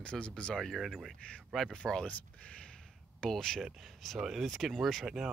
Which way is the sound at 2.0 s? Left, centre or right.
Left.